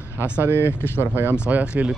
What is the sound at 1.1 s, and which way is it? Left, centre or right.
Speech, right.